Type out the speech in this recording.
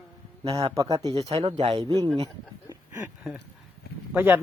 นะฮะปกติจะใช้รถใหญ่วิ่ง ประหยัด